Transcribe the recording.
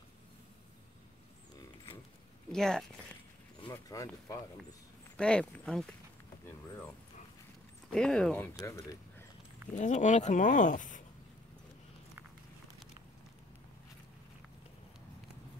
Mm-hmm. Yuck. I'm not trying to fight. I'm just Babe, I'm... being real. For Ew. longevity. He doesn't want to come off.